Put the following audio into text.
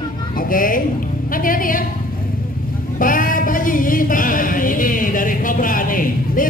Oke. Hati-hati ya. Pak Bayi, Pak Nah, ini dari Cobra nih. Ini.